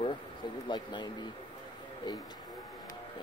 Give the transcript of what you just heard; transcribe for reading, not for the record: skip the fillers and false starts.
So it was like 98.